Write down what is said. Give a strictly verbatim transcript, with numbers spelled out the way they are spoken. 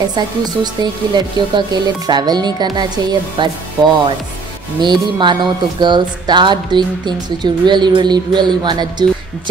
ऐसा क्यों सोचते हैं कि लड़कियों को अकेले ट्रैवल नहीं करना चाहिए? बट बॉस, मेरी मानो तो girls, start doing things which you really really really wanna do.